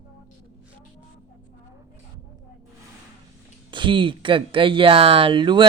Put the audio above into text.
ขี่จักรยานด้ว